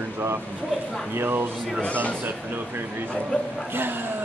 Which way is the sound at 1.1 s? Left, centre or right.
Right.